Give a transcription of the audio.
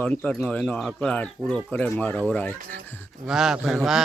અંતરનો એનો આકડાટ પૂરો કરે મારા વરાય. વાહ ભાઈ વાહ.